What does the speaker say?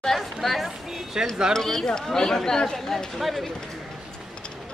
बस बस। शैल जार हो गए। Please, please, bus.